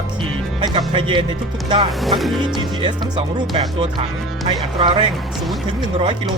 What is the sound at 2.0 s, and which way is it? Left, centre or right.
Speech, centre.